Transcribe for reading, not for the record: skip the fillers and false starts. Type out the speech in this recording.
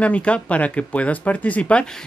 Dinámica para que puedas participar.